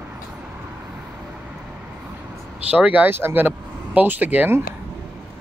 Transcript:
Sorry guys, I'm gonna post again.